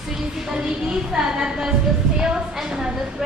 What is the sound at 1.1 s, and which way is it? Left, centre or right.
A woman's voice, centre.